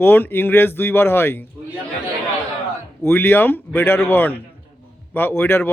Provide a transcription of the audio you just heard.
কোন ইংরেজ দুইবার হয়? উইলিয়াম বেডারবর্ন বা ওয়েডারবর্ন।